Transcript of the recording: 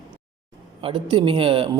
அடுத்து மிக